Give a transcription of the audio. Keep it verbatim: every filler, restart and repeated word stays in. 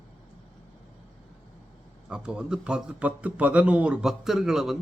அப்போ வந்து பத்து பத்து பதினோரு பக்தர்களை வந்து.